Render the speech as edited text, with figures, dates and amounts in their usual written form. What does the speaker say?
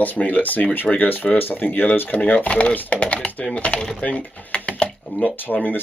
Ask me, let's see which way goes first. I think yellow's coming out first, and I've missed him. Let's try the pink. I'm not timing this.